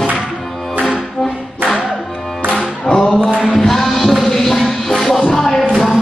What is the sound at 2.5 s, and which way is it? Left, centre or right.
Music, left.